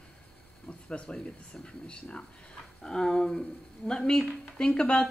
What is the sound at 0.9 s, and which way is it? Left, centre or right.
Speech, left.